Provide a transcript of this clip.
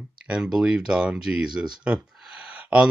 and believed on Jesus. On